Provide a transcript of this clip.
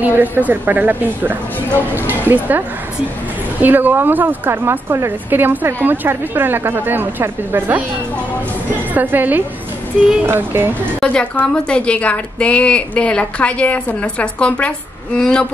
Libro especial para la pintura. ¿Lista? Sí. Y luego vamos a buscar más colores. Queríamos traer como Sharpies, pero en la casa tenemos Sharpies, ¿verdad? Sí. ¿Estás feliz? Sí. Ok. Pues ya acabamos de llegar de la calle, de hacer nuestras compras. No.